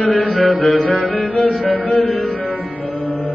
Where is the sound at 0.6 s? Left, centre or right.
Left.